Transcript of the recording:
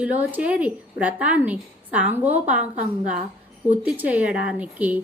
చేరి వ్రతాన్ని సాంగోపాంగంగా పూర్తి చేయడానికి.